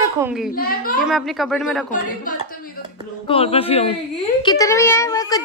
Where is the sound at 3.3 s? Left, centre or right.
Centre.